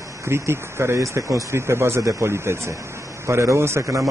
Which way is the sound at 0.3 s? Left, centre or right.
Right.